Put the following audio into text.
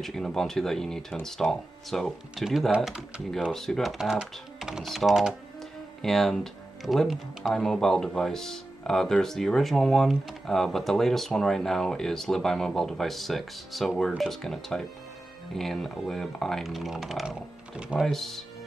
In Ubuntu that you need to install. So to do that, you go sudo apt install and libimobiledevice. There's the original one, but the latest one right now is libimobiledevice 6. So we're just going to type in libimobiledevice.